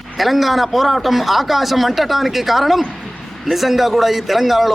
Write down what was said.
తెలంగాణ పోరాటం ఆకాశం అంటటానికి కారణం నిజంగా కూడా ఈ తెలంగాణలో.